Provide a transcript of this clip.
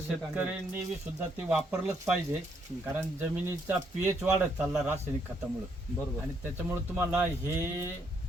शेतकऱ्यांनी बी सुद्धा ते वापरलंच पाहिजे, कारण जमिनीचा पीएच वाढत चालला रासायनिक खतामुळे. आणि त्याच्यामुळे तुम्हाला हे.